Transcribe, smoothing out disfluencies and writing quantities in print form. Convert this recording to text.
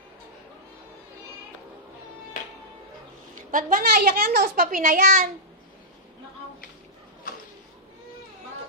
Ba't ba naiyak yan? Nose pa pinayan.